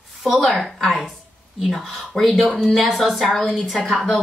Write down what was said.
Fuller eyes, you know, where you don't necessarily need to cut the